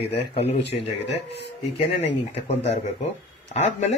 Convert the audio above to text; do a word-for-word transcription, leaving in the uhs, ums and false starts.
ಇದೆ, colour change ಆಗಿದೆ. ಈ ಕೆನೆನ ಹಿಂಗೆ ಹಿಂಗೆ ತಕ್ಕೊಂತಾ ಇರಬೇಕು. ಆದ್ಮೇಲೆ.